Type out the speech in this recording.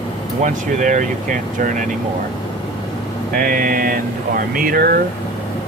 Once you're there, you can't turn anymore. And our meter.